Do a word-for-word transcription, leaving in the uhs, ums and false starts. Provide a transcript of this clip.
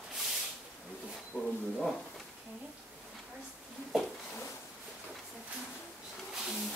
이것도 확 벌었는데. Okay, the first thing is second thing.